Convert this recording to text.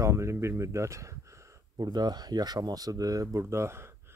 Şamilin bir müddət burada yaşamasıdır. Burada.